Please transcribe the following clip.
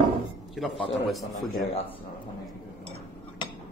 Chi l'ha fatta questa? Fanno anche i ragazzi, non la fanno neanche più noi.